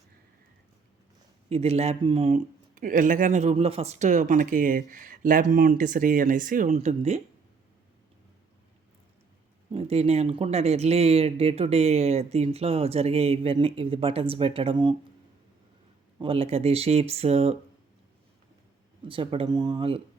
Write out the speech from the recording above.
ఇది ల్యాబ్. వెళ్ళగానే రూమ్లో ఫస్ట్ మనకి ల్యాబ్ మాంటిసరీ అనేసి ఉంటుంది. ఇది నేను అనుకుంటాను early day to day దీంట్లో జరిగే ఇవన్నీ. ఇది బటన్స్ పెట్టడము, వాళ్ళకి అది షేప్స్ చెప్పడము.